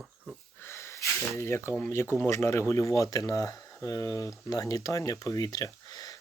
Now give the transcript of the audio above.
Яку можна регулювати на нагнітання повітря.